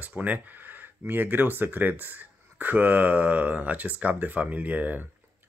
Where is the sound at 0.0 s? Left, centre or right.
Right.